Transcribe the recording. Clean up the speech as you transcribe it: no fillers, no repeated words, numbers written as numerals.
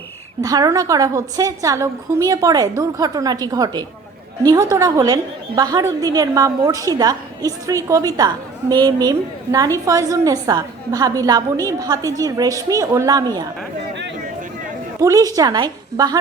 ধারণা করা হচ্ছে চালক ঘুমিয়ে পড়ায় দুর্ঘটনাটি ঘটে। নিহতরা হলেন বাহারুদ্দিনের মা মোর্শিদা, স্ত্রী কবিতা, মেয়ে মিম, নানি ফয়জুন্নেসা, ভাবি লাবণী, ভাতিজি রেশমি ও লামিয়া। পুলিশ জানায়, বাহার।